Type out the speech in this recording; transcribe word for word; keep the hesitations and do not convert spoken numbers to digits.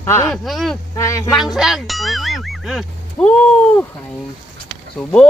Hmm, hmm. Mangsag. Uh, aing subuh.